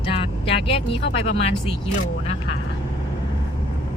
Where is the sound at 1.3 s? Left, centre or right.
Centre.